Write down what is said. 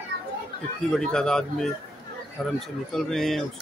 इतनी बड़ी तादाद में हरम से निकल रहे हैं।